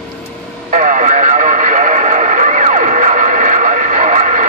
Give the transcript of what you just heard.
Man, I don't.